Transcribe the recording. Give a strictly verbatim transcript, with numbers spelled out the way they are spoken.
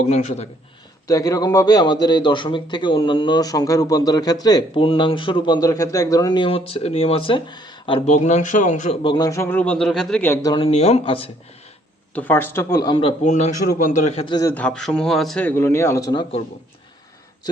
ভগ্নাংশ থাকে। তো একই রকমভাবে আমাদের এই দশমিক থেকে অন্যান্য সংখ্যা রূপান্তরের ক্ষেত্রে পূর্ণাংশ রূপান্তরের ক্ষেত্রে এক ধরনের নিয়ম হচ্ছে নিয়ম আছে, আর ভগ্নাংশ অংশ ভগ্নাংশ অংশ রূপান্তরের ক্ষেত্রে কি এক ধরনের নিয়ম আছে। তো first of all আমরা পূর্ণাংশ রূপান্তরের ক্ষেত্রে যে ধাপসমূহ আছে এগুলো নিয়ে আলোচনা করব।